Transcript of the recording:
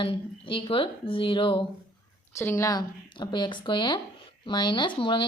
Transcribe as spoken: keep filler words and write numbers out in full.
Equal zero, சரிங்களா? அப்போ X square minus மூலங்க.